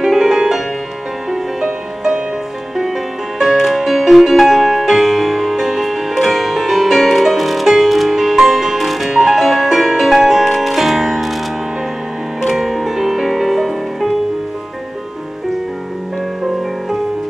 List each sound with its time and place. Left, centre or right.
0.0 s music: centre
3.3 s music: centre
12.4 s music: centre